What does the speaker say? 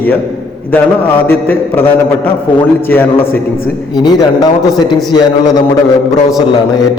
ഇതാണ് ആദ്യത്തെ പ്രധാനപ്പെട്ട ഫോണിൽ ചെയ്യാനുള്ള സെറ്റിങ്സ്. ഇനി രണ്ടാമത്തെ സെറ്റിങ്സ് ചെയ്യാനുള്ള നമ്മുടെ വെബ് ബ്രൗസറിലാണ്.